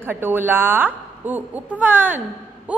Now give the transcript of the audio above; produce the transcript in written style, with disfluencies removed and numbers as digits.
खटोला, उ उपवन।